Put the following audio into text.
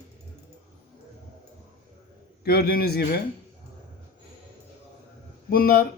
Gördüğünüz gibi. Bunlar.